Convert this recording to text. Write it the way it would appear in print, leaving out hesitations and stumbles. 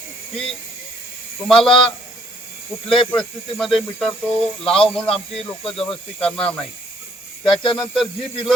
की तुम्हाला कुठल्याही परिस्थितीमध्ये मीटर तो लाव म्हणून आमची लोक जबरदस्ती करणार नाही. त्याच्यानंतर जी बिलं.